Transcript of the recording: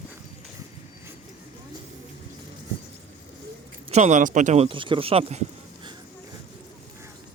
Що, зараз потягли трошки рушати?